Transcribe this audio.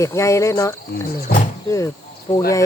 ขใหญ่เลยเนาะอันนี้คือปูใหญ่